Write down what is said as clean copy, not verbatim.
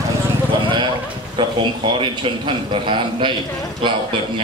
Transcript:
อันสมควรแล้วกระผมขอเรียนเชิญท่านประธานได้กล่าวเปิดงาน